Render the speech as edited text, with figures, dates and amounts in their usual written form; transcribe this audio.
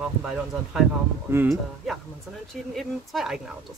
Brauchen beide unseren Freiraum und ja, haben uns dann entschieden, eben zwei eigene Autos.